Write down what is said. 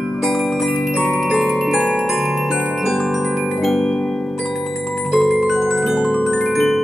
(no speech)